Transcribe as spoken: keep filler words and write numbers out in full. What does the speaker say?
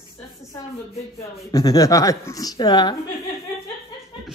That's the sound of a big belly. Yeah.